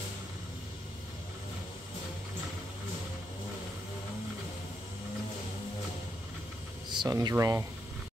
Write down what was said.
Something's wrong.